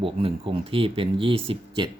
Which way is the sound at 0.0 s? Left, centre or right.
Right.